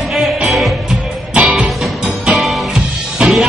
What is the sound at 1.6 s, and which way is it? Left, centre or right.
Music, centre.